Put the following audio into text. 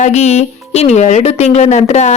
ಇನ್ 2 ತಿಂಗಳ ನಂತರ.